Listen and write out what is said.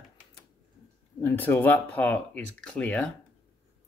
until that part is clear.